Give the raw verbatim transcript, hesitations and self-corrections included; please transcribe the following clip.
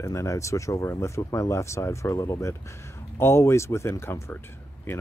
And then I would switch over and lift with my left side for a little bit, always within comfort.